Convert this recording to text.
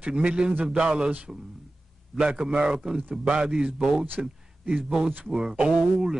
Millions of dollars from black Americans to buy these boats, and these boats were old.